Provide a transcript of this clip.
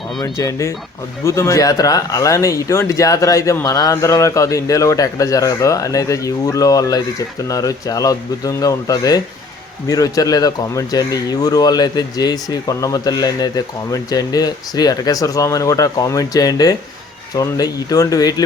Comment చేయండి. అద్భుతమైన జాతర. అలానే ఇటువంటి జాతర అయితే మన ఆంధ్రాలో కాదు, ఇండియాలో కూడా ఎక్కడ జరగదు అని అయితే ఈ ఊర్లో వాళ్ళు అయితే చెప్తున్నారు. చాలా అద్భుతంగా ఉంటుంది. మీరు వచ్చారు లేదా కామెంట్ చేయండి. ఈ ఊరు వాళ్ళు అయితే జై శ్రీ కొండమ్మ తల్లి అని అయితే కామెంట్ చేయండి. శ్రీ హటకేశ్వర స్వామి అని కూడా కామెంట్ చేయండి. చూడండి, ఇటువంటి వెయిట్.